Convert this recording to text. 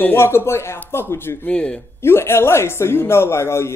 Walk up, I fuck with you. Yeah. You in LA, so you know, like, oh yeah.